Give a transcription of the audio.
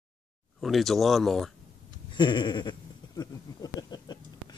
Who needs a lawnmower?